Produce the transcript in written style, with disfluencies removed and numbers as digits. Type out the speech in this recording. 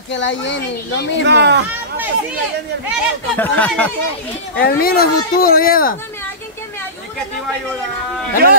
Que la Jenny, lo mismo. No. El mismo futuro lleva. Es que te iba a ayudar.